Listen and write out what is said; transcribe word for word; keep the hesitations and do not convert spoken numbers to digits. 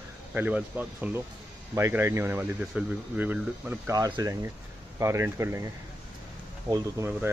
पहली बात बात सुन लो, बाइक राइड नहीं होने वाली। This will be we will मतलब कार से जाएंगे, कार रेंट कर लेंगे। ऑल तो तुम्हें पता है।